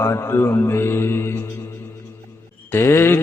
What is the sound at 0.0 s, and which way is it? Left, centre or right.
Mantra, left.